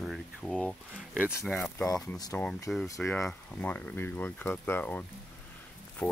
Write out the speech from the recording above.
Pretty cool. It snapped off in the storm too, so yeah, I might need to go and cut that one.